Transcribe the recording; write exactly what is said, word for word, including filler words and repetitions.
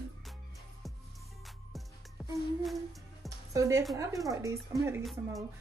Mm-hmm. So definitely, I do like these. I'm gonna have to get some more.